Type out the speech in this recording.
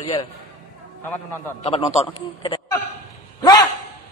Yel. Selamat menonton. Selamat nonton. Oke, dadah. Gerak!